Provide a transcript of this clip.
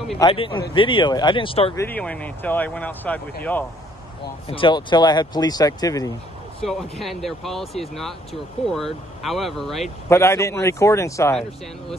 I didn't video it. I didn't start videoing until I went outside with y'all. Well, until I had police activity. So again, their policy is not to record. However, right? But I didn't record inside. I understand.